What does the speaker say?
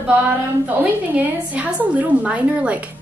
Bottom. The only thing is, it has a little minor like